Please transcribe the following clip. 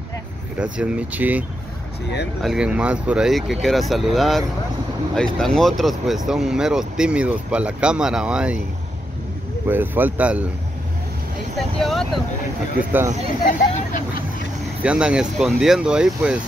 Gracias, Michi. Siguiente. ¿Alguien más por ahí que quiera saludar? Ahí están otros, pues son meros tímidos para la cámara, ¿va? Y pues falta el... Ahí está el tío Otto. Aquí está. Se andan escondiendo ahí, pues.